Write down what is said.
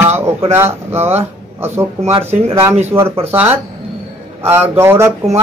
आ ओकरा अलावा अशोक कुमार सिंह, रामेश्वर प्रसाद आ गौरव कुमार।